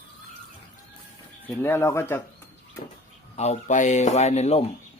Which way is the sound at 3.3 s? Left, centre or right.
Left.